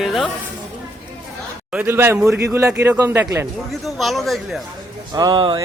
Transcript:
ওহিদুল ভাই, মুরগিগুলা কিরকম দেখলেন? মুরগি তো ভালো দেখলাম। ও।